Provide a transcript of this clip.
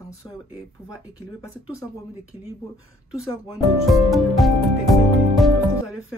Et pouvoir équilibrer, parce que tout c'est un problème d'équilibre, tout c'est un problème de juste milieu, parce que tout excès, tout ce que vous allez faire.